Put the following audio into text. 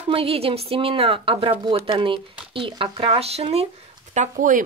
Мы видим, семена обработаны и окрашены. В такой